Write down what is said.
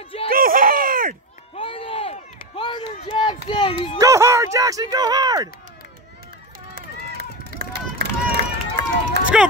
Go hard! Harder! Harder, Jackson! Go hard, Jackson, go hard! Let's go,